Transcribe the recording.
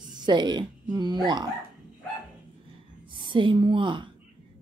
C'est moi. C'est moi.